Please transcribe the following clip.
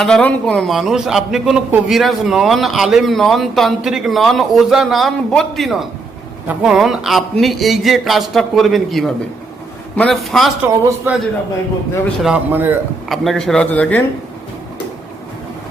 সাধারণ কোনো মানুষ, আপনি কোনো কবিরাজ নন, আলেম নন, তান্ত্রিক নন, ওজা নন, বদ্যি নন। এখন আপনি এই যে কাজটা করবেন কিভাবে, মানে ফার্স্ট অবস্থায় যেটা আপনাকে করতে হবে সেটা মানে আপনাকে সেটা হচ্ছে দেখেন,